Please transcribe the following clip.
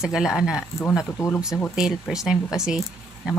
Sa galaan na doon natutulog sa hotel. First time ko kasi na.